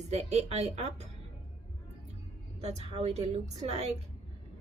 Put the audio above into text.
The AI app, that's how it looks like.